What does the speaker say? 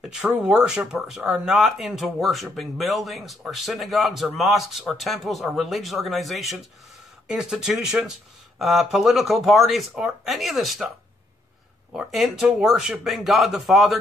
The true worshipers are not into worshiping buildings or synagogues or mosques or temples or religious organizations, institutions, political parties, or any of this stuff. We're into worshiping God the Father,